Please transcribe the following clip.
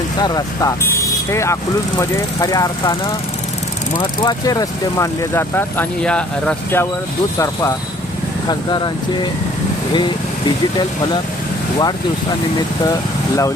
चा रस्ता हे अकलूजमध्ये खऱ्या अर्थानं महत्त्वाचे रस्ते मानले जातात आणि या रस्त्यावर दुतर्फा खासदारांचे हे डिजिटल फलक वाढदिवसानिमित्त लावले.